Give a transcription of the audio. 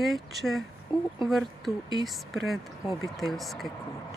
Cvijeće u vrtu ispred obiteljske kuće.